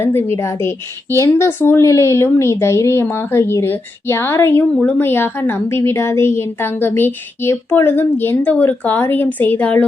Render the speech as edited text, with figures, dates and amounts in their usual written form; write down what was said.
விடாதே. எந்த சூழ்நிலையிலும் நீ தைரியமாக இரு. யாரையும் முழுமையாக நம்பிவிடாதே என் தங்கமே. எப்பொழுதும் எந்த ஒரு காரியம் செய்தாலும்.